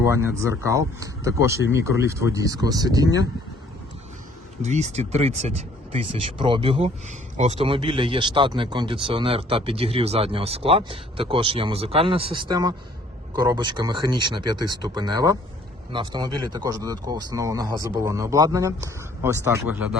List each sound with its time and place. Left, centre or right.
0.0 s speech: centre
4.6 s speech: right; by 20.0 s centre